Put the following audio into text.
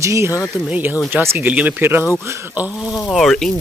जी हाँ, तो मैं यहाँ 49 की गलियों में फिर रहा हूँ और इन।